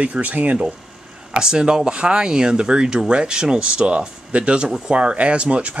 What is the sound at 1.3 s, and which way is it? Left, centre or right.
Speech, right.